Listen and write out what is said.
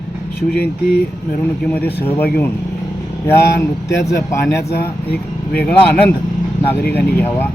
शिवजयंती मिरवणुकीमध्ये सहभागी होऊन या नृत्याचा पाहण्याचा एक वेगळा आनंद नागरिकांनी घ्यावा.